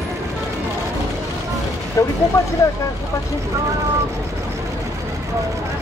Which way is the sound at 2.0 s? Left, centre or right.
Left.